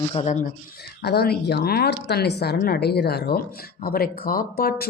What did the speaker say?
கதைங்க. அதாவது யார் தன்னை சரண் அடைகிறாரோ அவரை காப்பாற்று.